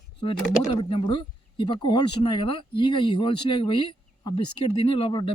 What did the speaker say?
So ఇట్లా మూత పెట్టినప్పుడు ఈ పక్క హోల్స్ ఉన్నాయి కదా, ఈగ ఈ హోల్స్ లేకపోయి ఆ బిస్కెట్ తిని లోపల.